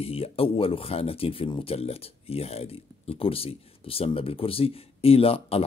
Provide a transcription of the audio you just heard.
هي أول خانة في المثلث، هي هذه الكرسي، تسمى بالكرسي، إلى.